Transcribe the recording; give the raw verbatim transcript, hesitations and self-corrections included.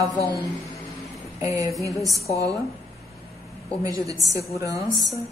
É, vindo à escola por medida de segurança.